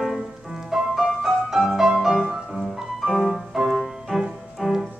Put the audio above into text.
(no speech)